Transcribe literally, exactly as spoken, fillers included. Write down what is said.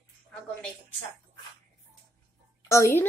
I'm gonna make a truck. Oh, you know.